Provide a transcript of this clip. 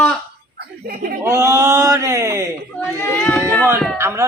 ওরে ইমন, আমরা।